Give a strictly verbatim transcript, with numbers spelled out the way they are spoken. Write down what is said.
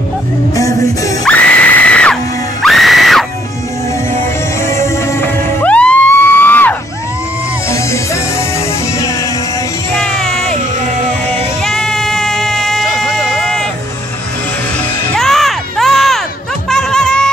야! 너 똑바로 말해!